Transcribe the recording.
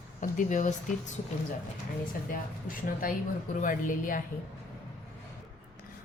अगदी व्यवस्थित सुकून जात आहे आणि सध्या उष्णताही भरपूर वाढलेली आहे.